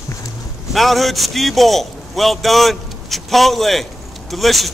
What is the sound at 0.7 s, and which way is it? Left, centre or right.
A man's voice, centre.